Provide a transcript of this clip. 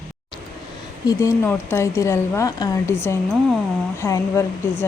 ಇದೇನು ನೋಡ್ತಾ ಇದ್ದೀರಲ್ವ design, hand work design.